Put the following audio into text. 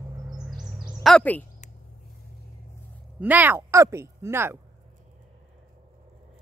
Opie! Now, Opie, no.